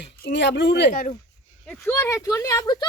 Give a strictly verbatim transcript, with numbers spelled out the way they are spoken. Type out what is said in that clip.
એની આબરૂ રે. કરું. એ ચોર હે, ચોરની આબરૂ.